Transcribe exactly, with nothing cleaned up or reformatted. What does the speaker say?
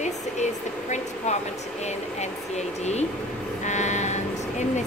This is the print department in N C A D, and in this